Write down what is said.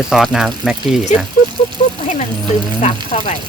ซอสนะครับแม็กกี้นะ ปุ๊บปุ๊บปุ๊บให้มันซึมซับเข้าไป